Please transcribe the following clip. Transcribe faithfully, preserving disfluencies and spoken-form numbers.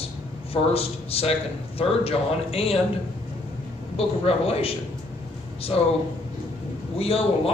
First, Second, Third John, and the book of Revelation. So we owe a lot.